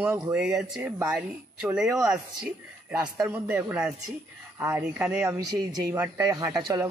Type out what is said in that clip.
হয়ে গেছে, বাড়ি চলেও আসছি, রাস্তার মধ্যে এখন আছি। আর এখানে আমি সেই যেই মাঠটায় হাঁটা চলা।